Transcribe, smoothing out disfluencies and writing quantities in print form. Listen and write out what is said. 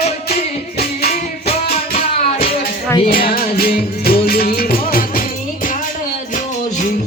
ચીઠી બનારે. આજે ગોલીમાંથી કાળ જોશી.